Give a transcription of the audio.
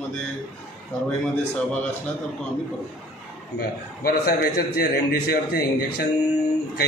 मध्ये कारवाईमध्ये सहभाग असला तर तो आम्ही करू. बरं बरं साहेब, याच्यात जे रेमडेसिवीरचे इंजेक्शन काही.